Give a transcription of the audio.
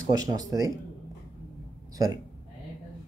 Question వస్తుంది, sorry.